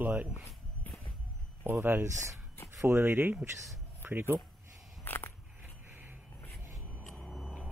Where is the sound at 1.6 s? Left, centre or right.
Right.